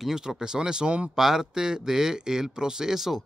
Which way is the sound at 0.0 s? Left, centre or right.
Centre.